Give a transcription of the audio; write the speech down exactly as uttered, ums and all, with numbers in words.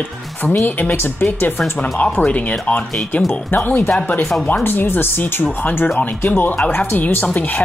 For me, it makes a big difference when I'm operating it on a gimbal. Not only that, but if I wanted to use the C two hundred on a gimbal, I would have to use something heavy.